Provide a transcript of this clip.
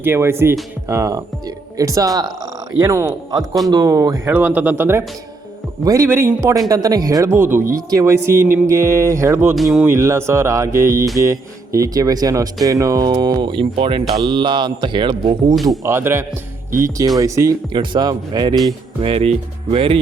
KYC it's a ಏನು ಅದಕ್ಕೊಂದು ಹೇಳುವಂಥದ್ದಂತಂದರೆ very very important ಅಂತಲೇ ಹೇಳ್ಬೋದು. eKYC ನಿಮಗೆ ಹೇಳ್ಬೋದು ನೀವು, ಇಲ್ಲ ಸರ್, ಹಾಗೆ ಹೀಗೆ eKYC ಏನು ಅಷ್ಟೇನು ಇಂಪಾರ್ಟೆಂಟ್ ಅಲ್ಲ ಅಂತ ಹೇಳಬಹುದು. ಆದರೆ eKYC it's a very very very.